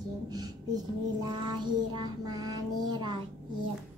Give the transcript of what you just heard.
Bismillahirrahmanirrahim.